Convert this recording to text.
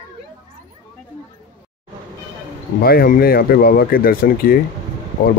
भाई हमने यहाँ पे बाबा के दर्शन किए और।